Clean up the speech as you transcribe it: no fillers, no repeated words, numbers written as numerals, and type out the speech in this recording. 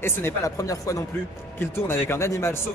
Et ce n'est pas la première fois non plus qu'il tourne avec un animal sauvage.